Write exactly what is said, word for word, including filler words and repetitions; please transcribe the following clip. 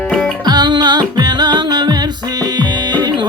Allah belanı versin.